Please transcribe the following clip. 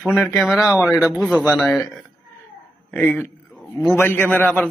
ফোনের ক্যামেরা আমার এটা বোঝা যায় না, এই মোবাইল ক্যামেরা আবার।